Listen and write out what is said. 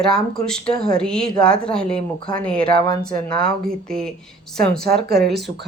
रामकृष्ण हरी गात राहिले मुखाने, रावांचं नाव घेते संसार करेल सुखाने.